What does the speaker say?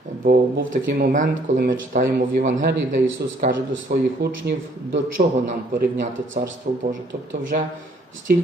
Бо був такий момент, коли ми читаємо в Євангелії, де Ісус каже до своїх учнів, до чого нам порівняти Царство Боже. Тобто вже стільки